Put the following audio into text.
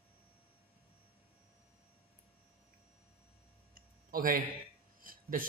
Okay, the